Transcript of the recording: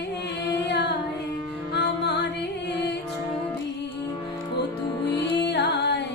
আয় আমারে ছবি, ও তুই আয়।